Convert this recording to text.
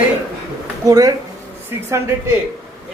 কোরের 600A।